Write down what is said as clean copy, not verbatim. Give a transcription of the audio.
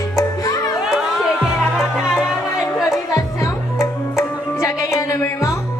Cheguei na batalha na improvisação, já ganhando meu irmão.